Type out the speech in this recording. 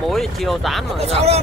Mối chiều dán mọi người.